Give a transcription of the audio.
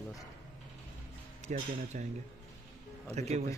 क्या कहना चाहेंगे? थके हुए?